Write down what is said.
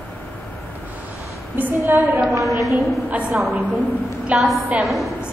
बिस्मिल्लाहिर्रहमानिर्रहीम। अस्सलाम वालेकुम। क्लास 7।